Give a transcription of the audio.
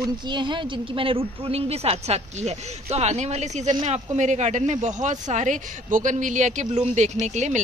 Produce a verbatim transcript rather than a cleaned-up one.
किए हैं, जिनकी मैंने रूट प्रूनिंग भी साथ साथ की है। तो आने वाले सीजन में आपको मेरे गार्डन में बहुत सारे बोगनविलिया के ब्लूम देखने के लिए मिल।